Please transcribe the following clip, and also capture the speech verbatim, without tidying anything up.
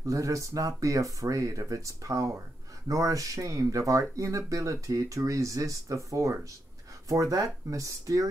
Let us not be afraid of its power, nor ashamed of our inability to resist the force, for that mysterious.